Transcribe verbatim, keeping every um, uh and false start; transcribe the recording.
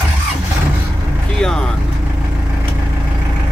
Key on.